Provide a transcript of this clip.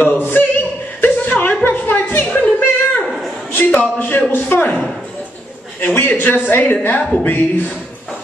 Goes, see, this is how I brush my teeth in the mirror. She thought the shit was funny. And we had just ate at Applebee's.